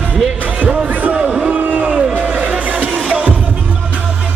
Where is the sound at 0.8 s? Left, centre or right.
Right.